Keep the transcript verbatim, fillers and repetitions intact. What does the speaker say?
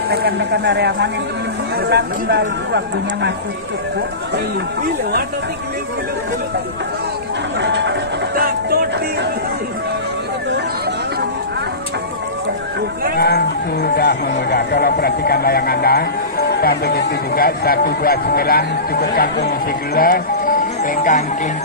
Rekan-rekan dari Aman yang ingin mengulang kembali, waktunya masih cukup. Sudah memudar. Tolong perhatikan layang Anda. Dan begitu juga satu dua sembilan cukup kangkung musik gula, kelingkang.